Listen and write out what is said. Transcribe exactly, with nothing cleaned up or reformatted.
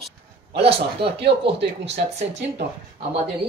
Olha só, então aqui eu cortei com sete centímetros, ó, a madeirinha.